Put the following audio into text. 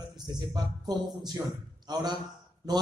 Que usted sepa cómo funciona. Ahora, no.